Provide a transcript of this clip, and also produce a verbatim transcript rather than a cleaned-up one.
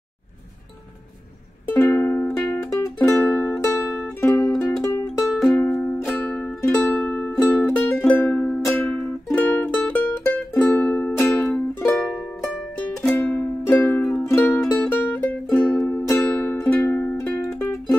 (no speech)